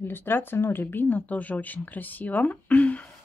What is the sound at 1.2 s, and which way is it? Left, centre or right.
Speech, left.